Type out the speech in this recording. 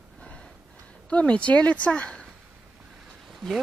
То метелица.